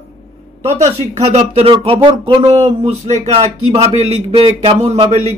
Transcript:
তথা শিক্ষা দপ্তরের খবর, কোনো মুসলেখা কিভাবে লিখবে, কেমন ভাবে লিখবে।